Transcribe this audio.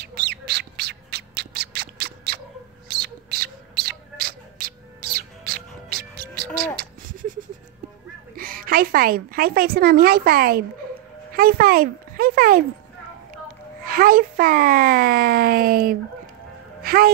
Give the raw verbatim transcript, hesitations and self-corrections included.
High five. High five sa mami. High five. High five. High five. High five. High.